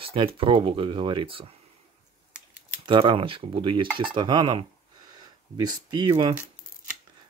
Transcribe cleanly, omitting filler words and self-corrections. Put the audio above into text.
Снять пробу, как говорится. Тараночку буду есть чистоганом, без пива.